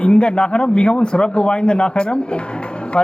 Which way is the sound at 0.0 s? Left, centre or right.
Left.